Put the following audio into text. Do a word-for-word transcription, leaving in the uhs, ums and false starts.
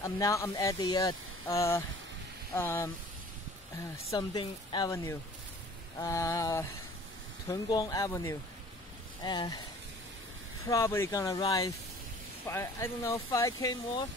I'm now I'm at the uh, uh, um, uh, something Avenue, uh, Tunguang Avenue, and probably gonna ride five, I don't know, five K more.